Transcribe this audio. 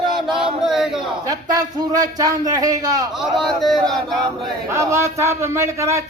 नाम रहेगा. जब तक सूरज चांद रहेगा, बाबा तेरा नाम रहेगा. बाबासाहेब आंबेडकरांच्या.